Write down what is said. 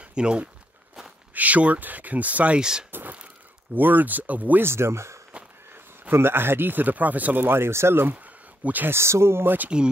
You know, short, concise words of wisdom from the ahadith of the Prophet ﷺ, which has so much